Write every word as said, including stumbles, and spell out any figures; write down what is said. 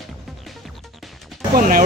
पण नाही.